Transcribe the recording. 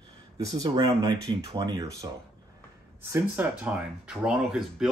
This is around 1920 or so. Since that time, Toronto has built